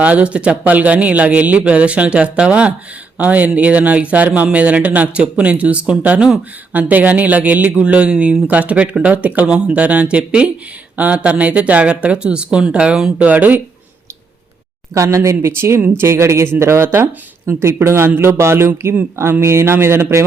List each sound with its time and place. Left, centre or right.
0.0 s speech: centre
14.9 s speech: right